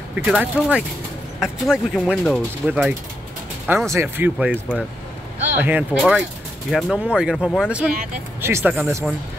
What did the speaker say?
Because I feel like we can win those with, like, I don't want to say a few plays, but a handful. All right, you have no more. You're going to put more on this one? Yeah, She's stuck on this one.